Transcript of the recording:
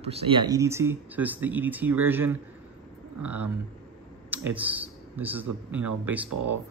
Yeah, EDT. So this is the EDT version. This is the, you know, baseball.